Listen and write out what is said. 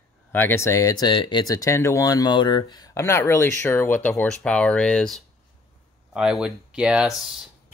Like I say, it's a 10-to-1 motor. I'm not really sure what the horsepower is. I would guess.